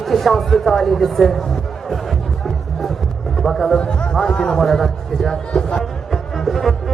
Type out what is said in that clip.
İki şanslı talihlisi. Bakalım hangi numaradan çıkacak?